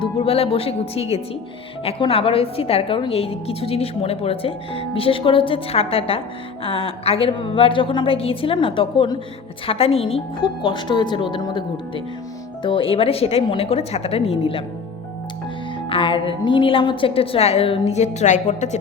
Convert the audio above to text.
দুপুরবেলা বসে গুছিয়ে গেছি, এখন আবারও এসেছি, তার কারণ এই কিছু জিনিস মনে পড়েছে। বিশেষ করে হচ্ছে ছাতাটা। আগের বার যখন আমরা গিয়েছিলাম না, তখন ছাতা নিয়ে নি, খুব কষ্ট হয়েছে রোদের মধ্যে ঘুরতে। তো এবারে সেটাই মনে করে ছাতাটা নিয়ে নিলাম। আর নিয়ে নিলাম হচ্ছে একটা নিজের ট্রাইপডটা।